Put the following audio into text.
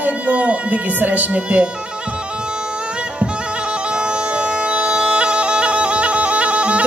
Заедно да ги срещнете.